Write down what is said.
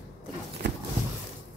Tengok.